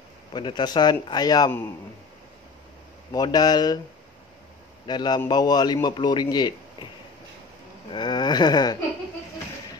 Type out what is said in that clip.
Penetasan ayam. Modal dalam bawah RM50.